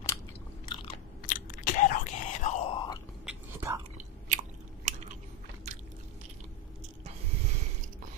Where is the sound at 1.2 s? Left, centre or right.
Left.